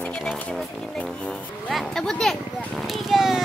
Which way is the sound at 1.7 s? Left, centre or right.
Centre.